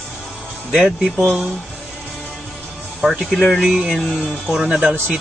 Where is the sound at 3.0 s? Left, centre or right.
Centre.